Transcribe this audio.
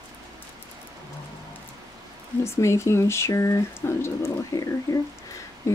I'm just making sure, oh, there's a little hair here.